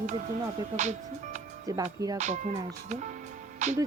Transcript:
জন্য অপেক্ষা করছি যে বাকিরা কখন আসবে, কিন্তু।